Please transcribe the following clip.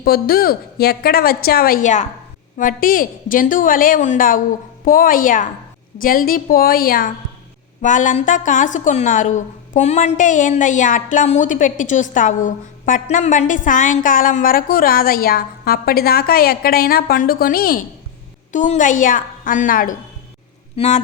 పొద్దు ఎక్కడ వచ్చావయ్యా? వట్టి జంతువువలే వుండావు. పో అయ్యా! జల్దీ పో అయ్యా! వాళ్ళంతా కాసుకున్నారు. పొమ్మంటే ఏందయ్యా అట్లా మూతి పెట్టి చూస్తావు? పట్నం బండి సాయంకాలం వరకు రాదయ్యా. అప్పటిదాకా ఎక్కడైనా పండుకొని తూంగయ్యా అన్నాడు. నా.